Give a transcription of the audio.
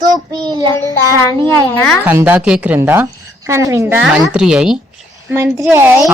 రాణి అయిన కందాకే క్రింద మంత్రి అయి. మంత్రి అయి.